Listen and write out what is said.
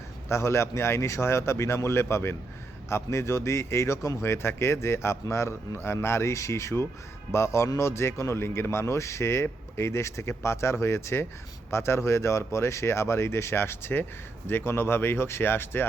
তাহলে আপনি আইনি সহায়তা বিনামূল্যে পাবেন। আপনি যদি এই রকম হয়ে থাকে যে আপনার নারী, শিশু বা অন্য যে কোনো লিঙ্গের মানুষ সে এই দেশ থেকে পাচার হয়েছে, পাচার হয়ে যাওয়ার পরে সে আবার এই দেশে আসছে, যে কোনোভাবেই হোক সে আসছে।